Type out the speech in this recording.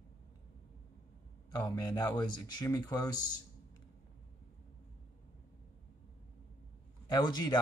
Oh man, that was extremely close. LG.